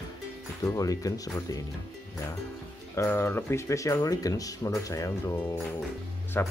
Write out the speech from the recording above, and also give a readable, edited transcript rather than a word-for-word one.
Itu Hooligans seperti ini ya. Lebih spesial Hooligans menurut saya untuk.